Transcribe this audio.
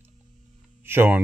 Showing